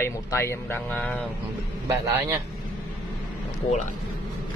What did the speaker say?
Một tay em đang bẻ lái nha, cua lại.